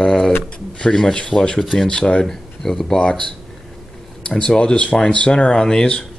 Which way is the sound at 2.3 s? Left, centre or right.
Centre.